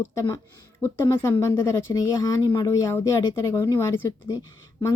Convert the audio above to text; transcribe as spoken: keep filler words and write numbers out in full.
ಉತ್ತಮ. ಉತ್ತಮ ಸಂಬಂಧದ ರಚನೆಗೆ ಹಾನಿ ಮಾಡುವ ಯಾವುದೇ ಅಡೆತಡೆಗಳನ್ನು ನಿವಾರಿಸುತ್ತದೆ.